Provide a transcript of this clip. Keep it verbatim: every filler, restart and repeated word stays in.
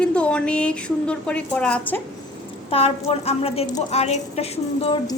কিন্তু অনেক সুন্দর করে করা আছে। তারপর আমরা দেখব আরেকটা সুন্দর।